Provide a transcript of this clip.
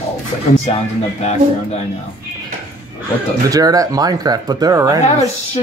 Like sounds in the background, I know. What the? The Jared at Minecraft, but there are random.